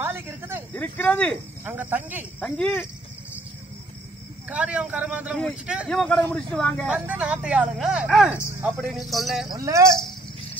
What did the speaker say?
மாளிகை இருக்குது இருக்கிறது. அங்க தங்கி தங்கி காரியம் கர்மாந்திரம் முடிச்சுட்டு இவன் கடை முடிச்சுட்டு வாங்க வந்து நாட்டை ஆளுங்க அப்படின்னு சொல்ல. சொல்ல.